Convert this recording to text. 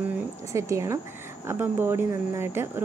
Set ചെയ്യണം. അപ്പം body നന്നായിട്ട്.